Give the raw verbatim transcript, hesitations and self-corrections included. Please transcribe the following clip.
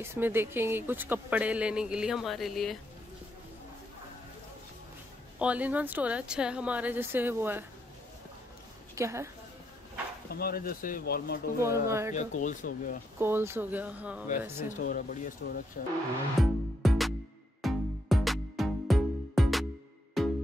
इसमें देखेंगे कुछ कपड़े लेने के लिए हमारे लिए। All in one store है, अच्छा है। हमारे जैसे वो है, क्या है हमारे जैसे वॉलमार्ट हो गया या कोल्स हो गया। कोल्स हो गया, हाँ वैसे स्टोर है, बढ़िया स्टोर, अच्छा है।